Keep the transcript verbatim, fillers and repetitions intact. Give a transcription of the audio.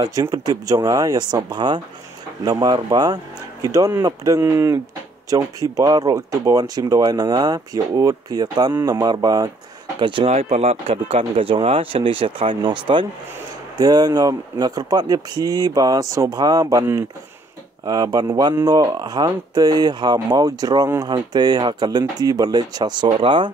Jing pentip jonga ya sabha namar ba kidon napdeng jong phi ba ro itu bawan sim dawai nanga phi ut phi tan namar ba kajngai palat kadukan gajonga shani shathan nostan te nga nga kerpat ya phi ba sobha ban ban wan no hang te ha mau jrong hang te ha kalenti bale cha sora.